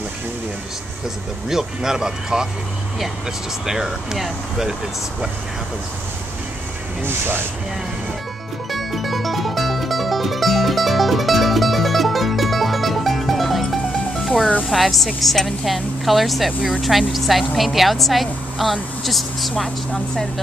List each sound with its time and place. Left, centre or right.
1.5 s speech: centre
3.6 s speech: centre
7.0 s speech: right
8.7 s music: centre
14.7 s speech: centre